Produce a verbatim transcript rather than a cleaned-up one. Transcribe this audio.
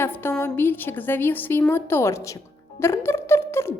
Автомобільчик завів свій моторчик. Др-др-др-др.